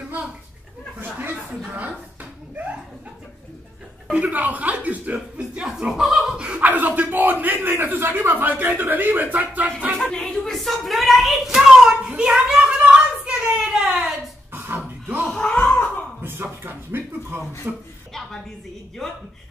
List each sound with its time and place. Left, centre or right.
1.0 s chuckle: right
1.7 s speech: right
4.1 s speech: right
5.7 s speech: centre
6.3 s speech: centre
6.6 s a man's voice: right
9.9 s a sound: centre
15.5 s a sound: left
16.2 s a sound: right
17.7 s a man's voice: right